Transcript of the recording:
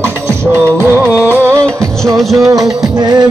Çoluk çocuk ne.